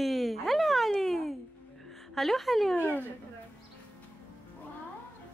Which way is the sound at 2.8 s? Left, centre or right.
Left.